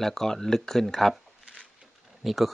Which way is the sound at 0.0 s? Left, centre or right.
Centre.